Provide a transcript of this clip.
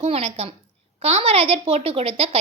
வணக்கம். காமராஜர் போட்டு கொடுத்த.